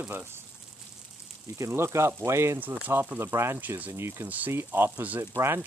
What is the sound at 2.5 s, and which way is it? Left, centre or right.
Speech, right.